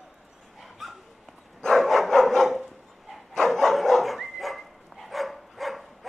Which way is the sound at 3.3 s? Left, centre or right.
Centre.